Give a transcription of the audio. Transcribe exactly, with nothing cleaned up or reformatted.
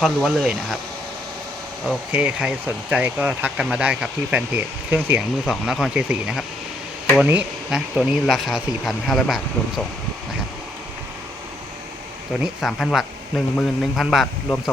คอนล้วนเลยนะครับ โอเค ใครสนใจก็ทักกันมาได้ครับที่แฟนเพจเครื่องเสียงมือสองนครชัยศรีนะครับ ตัวนี้นะ ตัวนี้ราคา สี่พันห้าร้อย บาทรวมส่งนะครับ ตัวนี้ สามพัน วัตต์ หมื่นหนึ่งพัน บาทรวมส่ง